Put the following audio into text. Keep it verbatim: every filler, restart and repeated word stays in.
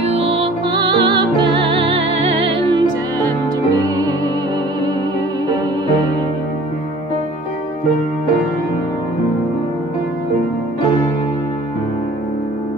You abandoned me.